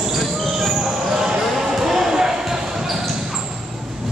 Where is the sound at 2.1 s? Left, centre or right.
Centre.